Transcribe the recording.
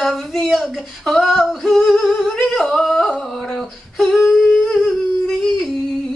Bheag, oh, hoorie, oh, hoorie.